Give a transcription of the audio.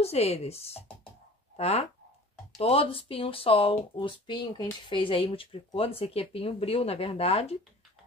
Eles, tá? Todos pinho sol, os pinhos que a gente fez aí, multiplicou. Esse aqui é pinho bril, na verdade.